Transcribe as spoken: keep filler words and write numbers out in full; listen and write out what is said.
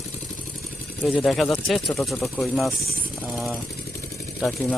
তো এই যে দেখা যাচ্ছে ছোট ছোট কই মাছ, টাকি মাছ।